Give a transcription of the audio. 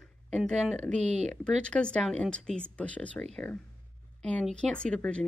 And then the bridge goes down into these bushes right here. And you can't see the bridge anymore.